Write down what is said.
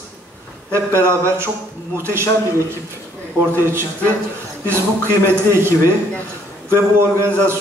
Hep beraber çok muhteşem bir ekip ortaya çıktı. Biz bu kıymetli ekibi ve bu organizasyonu